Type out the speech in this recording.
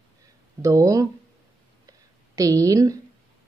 2 3।